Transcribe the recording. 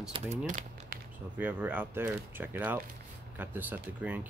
Pennsylvania. So if you're ever out there, check it out. Got this at the Grand